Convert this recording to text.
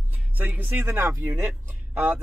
So you can see the nav unit. The